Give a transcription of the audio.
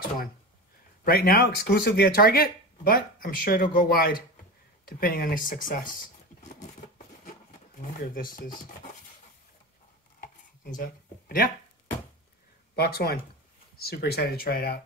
One. Right now, exclusively at Target, but I'm sure it'll go wide depending on its success. I wonder if this is opens up. But yeah, box one. Super excited to try it out.